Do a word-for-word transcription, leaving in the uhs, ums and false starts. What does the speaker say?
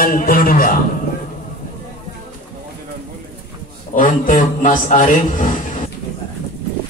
Puluh dua untuk Mas Arif.